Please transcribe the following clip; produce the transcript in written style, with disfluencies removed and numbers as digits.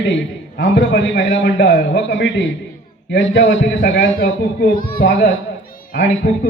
आम्रपाली महिला मंडळ व कमिटी यांच्या वतीने सगळ्यांचं खूप खूप स्वागत आणि खूप खूप.